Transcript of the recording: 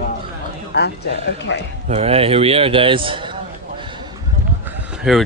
After, okay. All right, here we are, guys. Here we